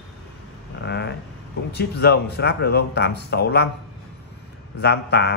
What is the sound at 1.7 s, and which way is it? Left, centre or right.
Speech, left.